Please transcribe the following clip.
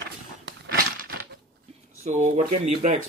So what can Libra expect?